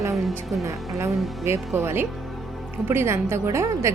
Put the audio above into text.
అలా వేపుకోవాలి. ఇప్పుడు ఇదంతా కూడా.